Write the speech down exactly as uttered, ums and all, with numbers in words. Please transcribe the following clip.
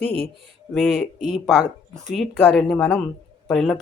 వే ఈ పా స్వీట్ గారెల్ని మనం పల్లెల్లో.